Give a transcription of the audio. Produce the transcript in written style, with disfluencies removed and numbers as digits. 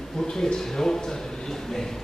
보통의 자영업자들이 네.